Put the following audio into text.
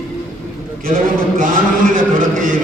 ಕೆಲವೊಂದು ಕಾನೂನಿನ ತೊಡಕು.